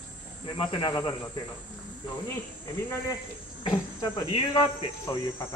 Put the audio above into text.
ね、マテナガザルの手のように、みんなね、ちゃんと理由があってそういう形。